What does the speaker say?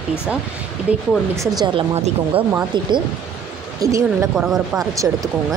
பீஸாக. இதை இப்போ ஒரு மிக்சர் ஜாரில் மாற்றிக்கோங்க. மாற்றிட்டு இதையும் நல்லா கொரகொரப்பாக அரைச்சி எடுத்துக்கோங்க.